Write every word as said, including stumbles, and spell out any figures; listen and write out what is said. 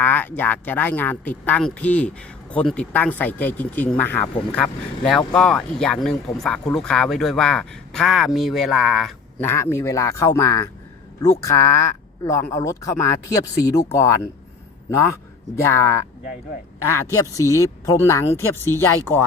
อยากจะได้งานติดตั้งที่คนติดตั้งใส่ใจจริง ๆ มาหาผมครับ แล้วก็อีกอย่างหนึ่งผมฝากคุณลูกค้าไว้ด้วยว่า ถ้ามีเวลานะฮะมีเวลาเข้ามา ลูกค้าลองเอารถเข้ามาเทียบสีดูก่อน เนาะอย่า ใหญ่ด้วย อ่าเทียบสีพรมหนังเทียบสีใยก่อน